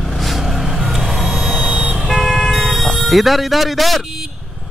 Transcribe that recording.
इधर इधर इधर।